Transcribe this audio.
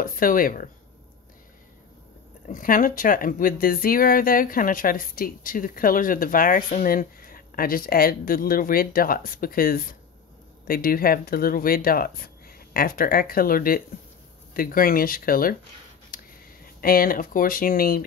Whatsoever. Kind of try with the zero though, kind of try to stick to the colors of the virus, and then I just added the little red dots because they do have the little red dots after I colored it the greenish color. And of course you need